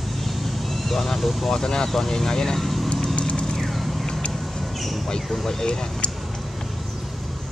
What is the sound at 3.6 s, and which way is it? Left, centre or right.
Vehicle, centre.